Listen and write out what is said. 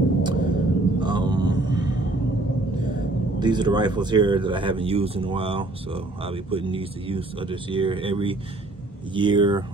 These are the rifles here that I haven't used in a while, so I'll be putting these to use this year. Every year